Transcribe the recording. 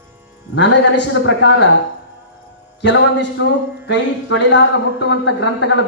ನನಗನಿಸಿದ ಪ್ರಕಾರ ಕೆಲವೊಂದಿಷ್ಟು ಕೈ ತೊಳಿಲಾರ ಮುಟ್ಟುವಂತ ಗ್ರಂಥಗಳ.